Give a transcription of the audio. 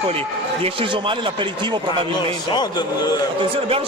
Gli è sceso male l'aperitivo probabilmente. Non so, Attenzione, abbiamo.